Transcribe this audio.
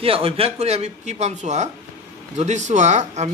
এতিয়া অভ্যাস কৰি আমি কি পাম চোৱা। যদি চোৱা আমি।